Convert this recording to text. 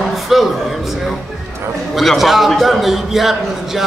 Philly, you know what I'm saying? When the job done, though, you be happy when the job.